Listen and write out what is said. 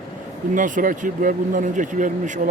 Bundan sonraki ve bundan önceki vermiş olan